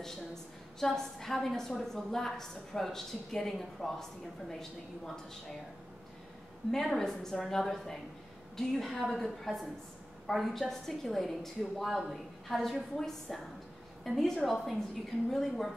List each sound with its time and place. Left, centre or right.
0.0 s a woman's voice: centre
6.7 s a woman's voice: centre